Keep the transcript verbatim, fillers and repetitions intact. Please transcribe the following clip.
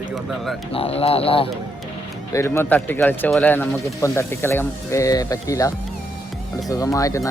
നല്ല അല്ല, വരുമ്പോൾ തട്ടിക്കളിച്ച പോലെ നമുക്കിപ്പം തട്ടിക്കളിയാൻ ഏ, പറ്റിയില്ല. അതുകൊണ്ട് സുഖമായിട്ട്.